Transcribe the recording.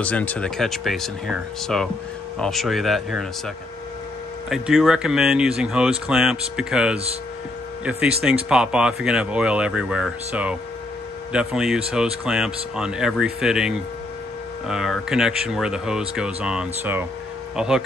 Into the catch basin here. So I'll show you that here in a second. I do recommend using hose clamps because if these things pop off, you're gonna have oil everywhere. So definitely use hose clamps on every fitting or connection where the hose goes on. So I'll hook